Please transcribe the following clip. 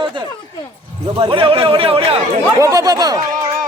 போ போ போ.